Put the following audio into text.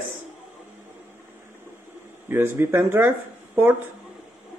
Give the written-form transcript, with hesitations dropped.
USB pen drive port.